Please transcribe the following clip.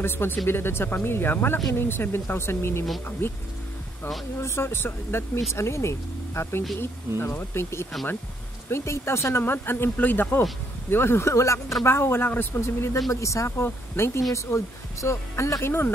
Responsibilidad sa pamilya, malaki na yung 7,000 minimum a week. Oh, so that means ano yun eh, 28, tama ba? 28 a month? 28,000 a month, unemployed ako. Di ba? Wala akong trabaho, wala akong responsibilidad, mag-isa ako, 19 years old. So, ang laki nun.